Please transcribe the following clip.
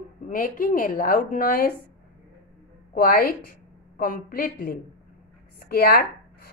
Making a loud noise, quite, completely. Scare.